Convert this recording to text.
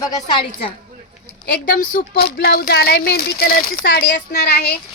बघा साडीचा एकदम सुपर ब्लाऊज आलाय. मेहंदी कलरची साडी असणार आहे.